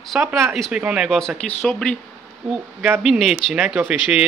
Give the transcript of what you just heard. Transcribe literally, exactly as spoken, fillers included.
Só pra explicar um negócio aqui sobre o gabinete, né, que eu fechei.